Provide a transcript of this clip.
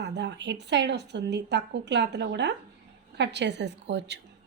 కాదా, ఎటు సైడ్ వస్తుంది, తక్కువ క్లాత్లో కూడా కట్ చేసేసుకోవచ్చు.